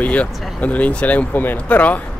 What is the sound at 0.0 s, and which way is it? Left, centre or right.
Speech, left.